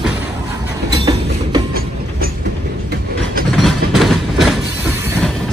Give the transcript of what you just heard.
(no speech)